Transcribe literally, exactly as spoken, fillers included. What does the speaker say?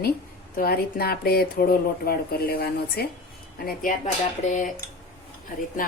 તો આ રીતના આપણે થોડો લોટવાળો કરી લેવાનો છે અને ત્યારબાદ આપણે આ રીતના.